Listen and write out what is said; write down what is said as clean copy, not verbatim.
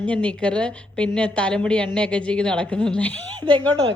നിക്കറ്, പിന്നെ തലമുടി എണ്ണയൊക്കെ ചീകി നടക്കുന്നത്. ഇതെങ്ങോട്ടോ?